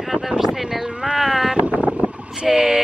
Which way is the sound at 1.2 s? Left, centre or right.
Centre.